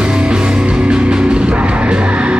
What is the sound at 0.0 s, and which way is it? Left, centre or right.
Music, right.